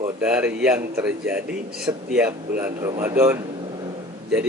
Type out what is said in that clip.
Qadar yang terjadi setiap bulan Ramadan. Jadi